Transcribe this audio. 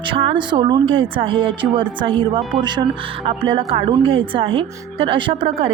छान सोलून घ्यायचं आहे. याची वरचा हिरवा पोर्शन आपल्याला काढून घ्यायचा आहे. तर अशा प्रकारे.